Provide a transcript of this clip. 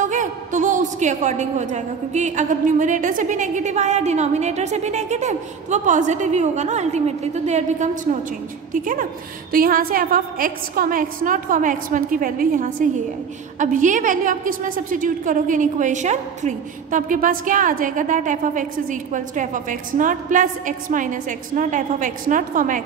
तो वो उसके अकॉर्डिंग हो जाएगा, क्योंकि अगर न्यूमरेटर से भी नेगेटिव आया, डिनोमिनेटर से भी नेगेटिव, तो वो पॉजिटिव ही होगा ना अल्टीमेटली, तो there becomes no change, ठीक है ना। तो यहाँ से f of x comma x naught comma x one की वैल्यू यहाँ से ये आई। अब ये वैल्यू आप किस में सब्सिट्यूट करोगे, in equation 3, तो आपके पास क्या आ जाएगा, that f of x is equals to f of x naught plus x minus x naught f of x naught comma।